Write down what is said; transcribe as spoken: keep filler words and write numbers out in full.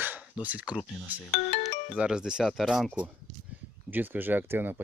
Досить крупний на силу. Зараз десята ранку. Бджілки вже активно.